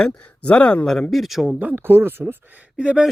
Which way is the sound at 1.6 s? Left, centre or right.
Right.